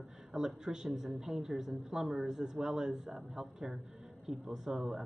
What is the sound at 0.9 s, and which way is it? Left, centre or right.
A man's voice, centre.